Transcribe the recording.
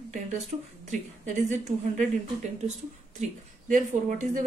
10 raised to 3, that is the 200 into 10 raised to 3. Therefore, what is the